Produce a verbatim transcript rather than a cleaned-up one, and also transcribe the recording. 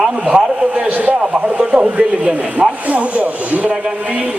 ನಾನು ಭಾರತ ದೇಶದ ಬಹಳ ದೊಡ್ಡ ಹುದ್ದೆಯಲ್ಲಿದ್ದೇನೆ. ನಾಲ್ಕನೇ ಹುದ್ದೆ ಅವ್ರದ್ದು. ಇಂದಿರಾ ಗಾಂಧಿ.